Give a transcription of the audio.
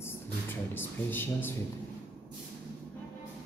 It's literally spacious with.